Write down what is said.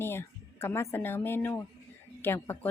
นี้ก็มาเสนอเมนูแกงปลากด